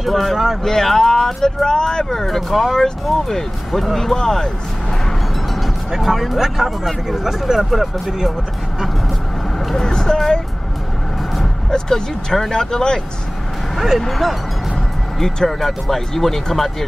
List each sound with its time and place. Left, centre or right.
0.0 s speech: centre; by 2.2 s left
2.2 s speech: centre
2.7 s speech: centre
5.9 s speech: centre
9.8 s speech: centre
11.7 s speech: centre
13.7 s speech: centre
14.0 s speech: centre
15.1 s speech: centre